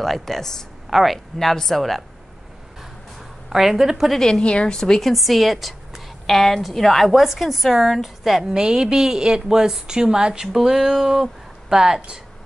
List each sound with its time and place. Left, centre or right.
0.0 s a woman's voice: centre
2.8 s a sound: centre
4.1 s speech: centre
4.4 s speech: left
4.7 s speech: centre
5.0 s a woman's voice: centre
8.5 s a woman's voice: centre
10.5 s a woman's voice: centre